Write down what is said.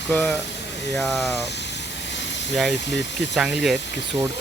या या इथली इतकी चांगली आहेत की सोडतात.